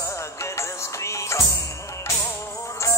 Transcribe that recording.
Sri.